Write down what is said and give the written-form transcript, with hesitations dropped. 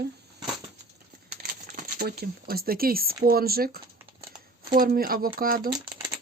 Потім ось такий спонжик в формі авокадо.